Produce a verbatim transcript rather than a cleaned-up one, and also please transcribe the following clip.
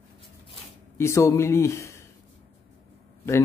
i sô mili. Đây.